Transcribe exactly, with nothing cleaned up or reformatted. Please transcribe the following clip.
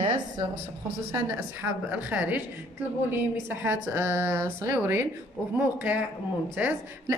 الناس خصوصا أصحاب الخارج طلبوا لي مساحات آه، صغيورين وفي موقع ممتاز.